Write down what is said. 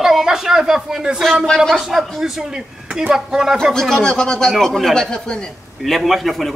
Kòman machin an fè frennen? Se an la machin ap kouri sou li. Li pa kòman l fè frennen? Kòman l fè frennen? Lè pou machin nan frennen.